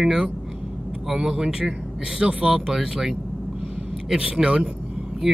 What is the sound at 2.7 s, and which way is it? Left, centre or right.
Speech, right.